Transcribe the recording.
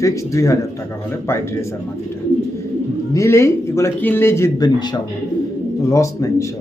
Fix 2000 টাকা হলে pint racer মাদিটা নিলেই, এগুলো কিনলেই জিতবেন ইনশাল্লাহ, লস নাই ইনশাল্লাহ।